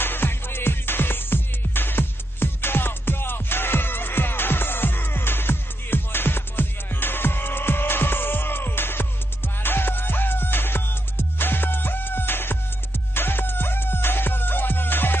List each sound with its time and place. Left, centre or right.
0.0 s music: left